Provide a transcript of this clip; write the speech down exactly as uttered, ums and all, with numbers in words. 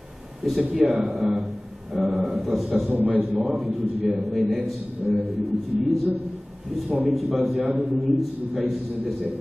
Esse aqui é a, a, a classificação mais nova, inclusive a E N E X eh, utiliza, principalmente baseado no índice do K I sessenta e sete.